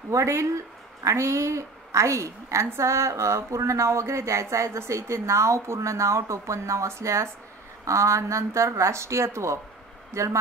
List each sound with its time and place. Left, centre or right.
0.1 s a woman's voice: right